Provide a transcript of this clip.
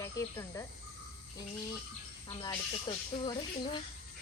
ആക്കിയിട്ടുണ്ട്. ഇനി നമ്മൾ അടുത്ത തൊട്ട് പുറകിൽ.